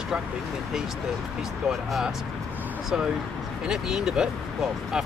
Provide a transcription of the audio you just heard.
Constructing, then he's the guy to ask. So, and at the end of it, well, after